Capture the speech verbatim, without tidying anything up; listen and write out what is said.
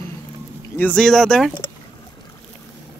You see that there?